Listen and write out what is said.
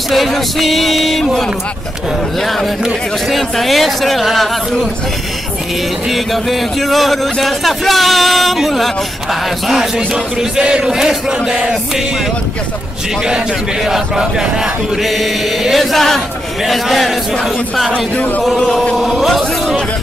Seja o símbolo, o que ostenta estrelado, e diga o verde louro desta flâmula, as margens do cruzeiro resplandece, gigante pela própria natureza, és bela, forte, pálido colosso.